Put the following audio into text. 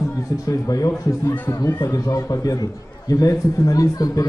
86 боев, 62 одержал победу. Является финалистом.